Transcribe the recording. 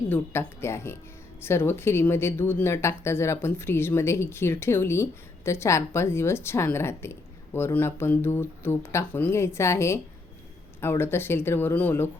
दूध टाकते आहे. सर्व खिरीमध्ये दूध न टाकता जर आपण फ्रीजमध्ये ही खीर ठेवली तर 4-5 दिवस छान राहते. वरून आपण दूध तूप टाकून घ्यायचं आहे. आवडत असेल तर वरून ओलं.